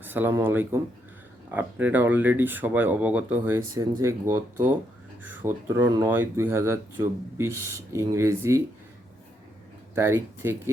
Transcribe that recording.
আসসালামু আলাইকুম। আপনারা অলরেডি সবাই অবগত হয়েছেন যে গত 17/9/2024 ইংরেজি তারিখ থেকে।